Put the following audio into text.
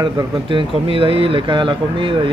De repente tienen comida ahí, le cae la comida.